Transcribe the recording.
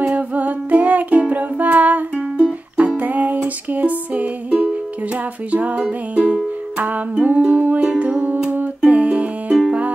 Eu vou ter que provar até esquecer que eu já fui jovem há muito tempo.